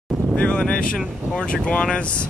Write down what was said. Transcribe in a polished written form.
Viva La Nation, Orange Iguanas.